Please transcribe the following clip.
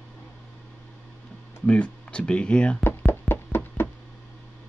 Move to B here.